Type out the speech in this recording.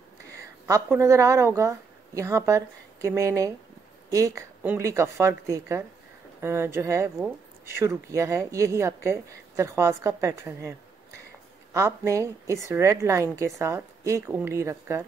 आपको नज़र आ रहा होगा यहाँ पर कि मैंने एक उंगली का फ़र्क देकर जो है वो शुरू किया है। यही आपके दरख्वास्त का पैटर्न है। आपने इस रेड लाइन के साथ एक उंगली रखकर।